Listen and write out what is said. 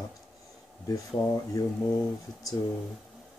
Before you move to.